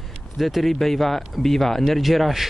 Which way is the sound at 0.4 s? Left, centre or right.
Centre.